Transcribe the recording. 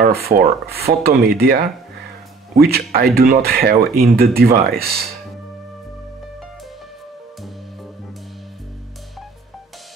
Are for Photomedia, which I do not have in the device.